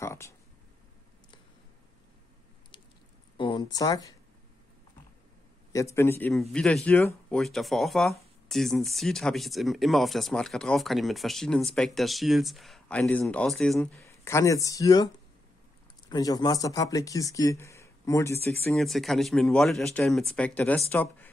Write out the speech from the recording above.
Card. Und zack. Jetzt bin ich eben wieder hier, wo ich davor auch war. Diesen Seed habe ich jetzt eben immer auf der Smartcard drauf, kann ihn mit verschiedenen Specter Shields einlesen und auslesen. Kann jetzt hier, wenn ich auf Master Public Keys gehe, Multisig Singles, hier kann ich mir ein Wallet erstellen mit Specter Desktop.